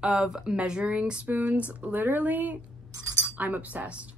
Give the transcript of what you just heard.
Of measuring spoons. Literally, I'm obsessed.